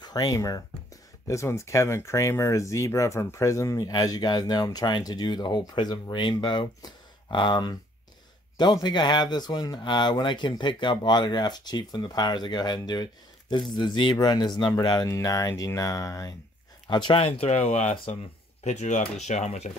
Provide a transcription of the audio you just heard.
Kramer. This one's Kevin Kramer, a zebra from Prizm. As you guys know, I'm trying to do the whole Prizm rainbow. Don't think I have this one. When I can pick up autographs cheap from the Pirates, I go ahead and do it. This is the zebra, and it's numbered out of 99. I'll try and throw some pictures up to show how much I